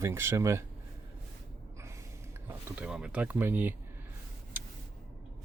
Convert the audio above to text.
Powiększymy. A tutaj mamy tak menu.